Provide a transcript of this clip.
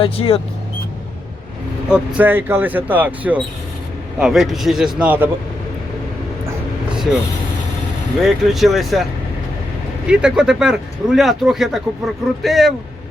От цейкалися так, все. А, виключити ж треба. Все. Виключилися. І тако тепер руля трохи тако прокрутив.